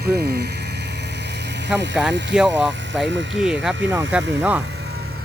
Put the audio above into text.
เพิ่ง ทำการเกี่ยวออกไปเมื่อกี้ครับพี่น้องครับนี่เนาะ